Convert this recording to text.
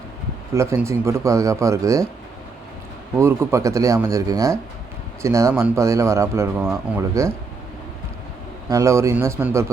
ஃபுல்லாக ஃபென்சிங் போட்டு பாதுகாப்பாக இருக்குது. ஊருக்கு பக்கத்துலேயே அமைஞ்சிருக்குங்க. சின்னதாக மண் பாதையில் வராப்பில் இருக்கும் உங்களுக்கு. நல்ல ஒரு இன்வெஸ்ட்மெண்ட் பர்பஸ்.